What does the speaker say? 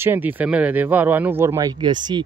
Din femelele de varroa nu vor mai găsi.